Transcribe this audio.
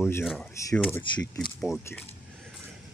Озеро. Все чики-поки.